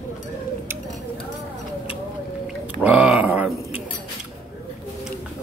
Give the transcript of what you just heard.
와.